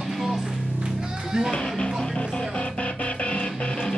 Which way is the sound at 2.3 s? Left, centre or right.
Left.